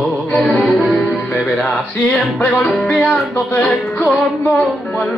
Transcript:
Me verás siempre golpeándote como un